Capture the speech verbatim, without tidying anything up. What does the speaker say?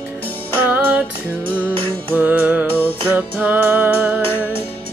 Are two worlds apart.